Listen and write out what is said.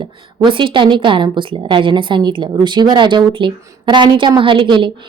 वसिष्ठांनी कारण पुसलं. राजांना सांगितलं. ऋषी व राजा उठले. राणीच्या महाली गेले.